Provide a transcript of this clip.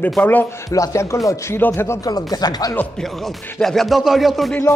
Mi pueblo lo hacían con los chinos, esos con los que sacaban los piojos. Le hacían dos hoyos, un hilo.